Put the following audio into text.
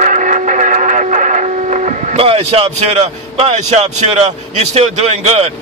Bye, sharpshooter. Bye, sharpshooter. You're still doing good.